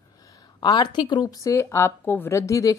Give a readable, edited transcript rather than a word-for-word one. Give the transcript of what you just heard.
आर्थिक रूप से आपको वृद्धि देखने।